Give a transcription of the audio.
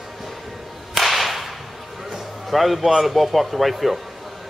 Drive the ball out of the ballpark to right field.